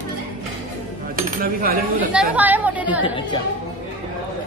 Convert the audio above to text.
जितना भी खा लें वो जितना भी खाए मोटे नहीं होते। अच्छा।